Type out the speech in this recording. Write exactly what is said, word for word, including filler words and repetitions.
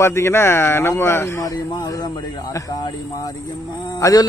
பாத்தீங்கன்னா நம்ம ஆத்தாடி மாரியம்மா அவர்தான் படிக்கிறார். ஆத்தாடி மாரியம்மா. அது வந்து.